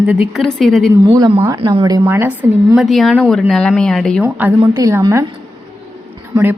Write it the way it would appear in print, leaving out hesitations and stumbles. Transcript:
இந்த திக்ரு செய்கிறதின் மூலமாக நம்மளுடைய மனசு நிம்மதியான ஒரு நிலைமை அடையும். அது மட்டும் இல்லாமல் நம்முடைய